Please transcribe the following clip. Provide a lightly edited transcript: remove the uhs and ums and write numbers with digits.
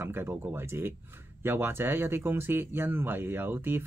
審計報告為止。又或者一啲公司因為有啲